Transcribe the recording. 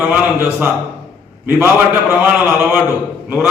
ప్రమాణం చేస్తా. మీ బావ అంటే ప్రమాణాలు అలవాటు. నువ్వు.